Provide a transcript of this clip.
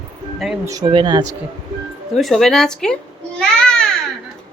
দেখেন শোবে না আজকে। তুমি শোবে না আজকে? না।